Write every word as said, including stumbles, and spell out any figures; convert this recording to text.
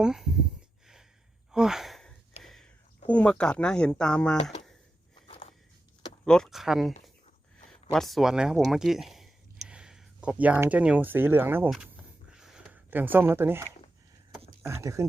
ผม โอ้ย พุ่งมากัดนะเห็นตามมา รถคัน วัดสวนเลยครับผมเมื่อกี้ กบยางเจ้านิวสีเหลืองนะผม เหลืองส้มแล้วตัวนี้ อ่ะเดี๋ยวขึ้น